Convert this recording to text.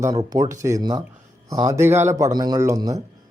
Report ചെയ്യുന്ന ആദ്യകാല പഠനങ്ങളിലൊന്ന്.